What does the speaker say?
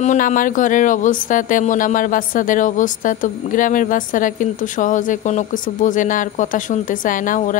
যেমন আমার ঘরের অবস্থা তেমন আমার বাচ্চাদের অবস্থা। তো গ্রামের বাচ্চারা কিন্তু সহজে কোনো কিছু বোঝে না আর কথা শুনতে চায় না। ওরা।